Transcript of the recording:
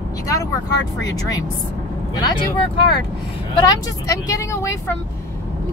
You got to work hard for your dreams. And I do work hard, but I'm getting away from.